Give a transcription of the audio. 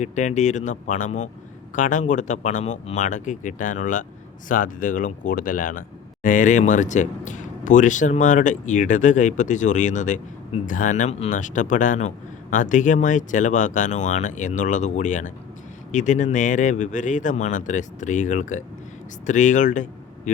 കിട്ടേണ്ടിയിരുന്ന പണമോ കടം കൊടുത്ത പണമോ മടക്കി കിട്ടാനുള്ള സാധ്യതകളും കൂടുതലാണ്. നേരെ മറിച്ച് പുരുഷന്മാരുടെ ഇടത് കൈപ്പത്തി ചൊറിയുന്നത് ധനം നഷ്ടപ്പെടാനോ അധികമായി ചെലവാക്കാനോ ആണ് എന്നുള്ളത് കൂടിയാണ്. ഇതിന് നേരെ വിപരീതമാണത്രേ സ്ത്രീകൾക്ക്. സ്ത്രീകളുടെ.